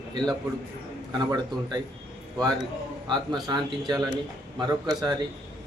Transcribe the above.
ఎల్లప్పుడూ కనబడుతూ ఉంటాయి. వారి ఆత్మ శాంతించాలని మరొక్కసారి.